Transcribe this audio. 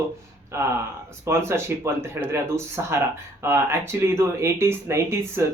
Sponsorship ಅಂತ ಹೇಳಿದ್ರೆ ಅದು ಸಹಾರಾ. ಆ್ಯಕ್ಚುಲಿ ಇದು 80s 90s.